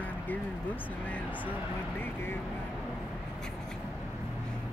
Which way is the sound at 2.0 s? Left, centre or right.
Left.